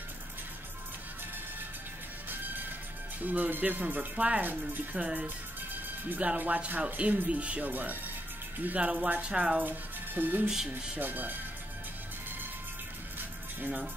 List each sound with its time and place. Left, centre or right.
3.2 s speech: right
9.6 s speech: right
13.6 s speech: right